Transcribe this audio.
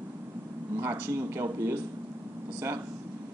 Um ratinho que é obeso, tá certo?